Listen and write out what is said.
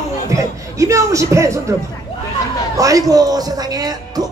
팬, 임영웅 씨 팬 손 들어봐. 아이고 세상에. 그.